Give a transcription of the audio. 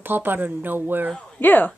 Pop out of nowhere. Yeah.